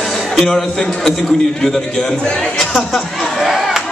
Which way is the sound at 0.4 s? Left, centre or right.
Centre.